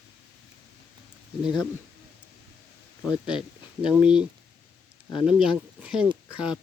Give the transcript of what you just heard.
เห็นไหมครับ รอยแตกยังมี น้ำยางแห้งคา